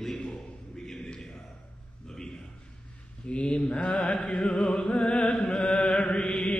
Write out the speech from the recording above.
Will begin the novena. Immaculate Mary,